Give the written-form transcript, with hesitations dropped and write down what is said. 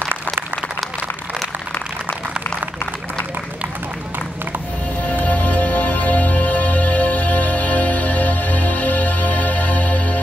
(no speech)